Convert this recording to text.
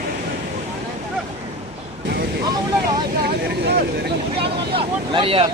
நிறைய.